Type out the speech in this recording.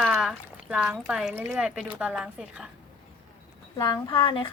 ล้างไปเรื่อยๆ ไปดูตอนล้างเสร็จค่ะ ล้างผ้าใน